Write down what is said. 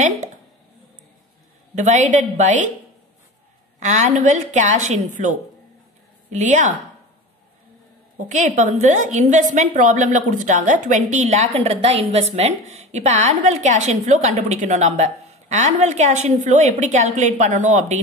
Divided by annual cash inflow இல்லையா? Okay, இப்போ வந்து இன்வெஸ்ட்மெண்ட் ப்ராப்ளம்ல கொடுத்துட்டாங்க, 20 லேக்ன்றது தான் இன்வெஸ்ட்மெண்ட். இப்போ annual cash inflow கண்டுபிடிக்கணும். நம்ம annual cash inflow எப்படி கால்குலேட் பண்ணணும் அப்படின்னு.